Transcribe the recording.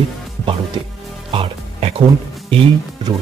12-তে। আর এখন এই রোল।